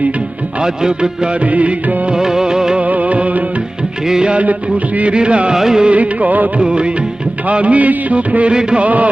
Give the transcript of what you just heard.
আজব কারিগর, খেয়াল খুশির রায়ে কতই ভাঙি সুখের ঘর।